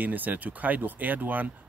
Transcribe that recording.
Ist in der Türkei durch Erdogan.